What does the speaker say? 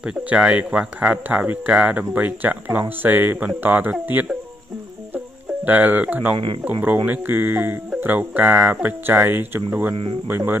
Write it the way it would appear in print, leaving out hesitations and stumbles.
បច្ច័យខ្វះខាតថវិកាដើម្បីចាក់ប្លង់សេបន្តទៅទៀត ដែលក្នុងគម្រោងនេះគឺត្រូវការបច្ច័យចំនួន